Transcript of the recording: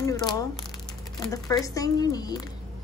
Noodle, and the first thing you need